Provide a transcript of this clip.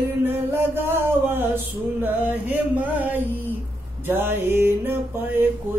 न लगावा सुना है माई, जाए न पाए कोई।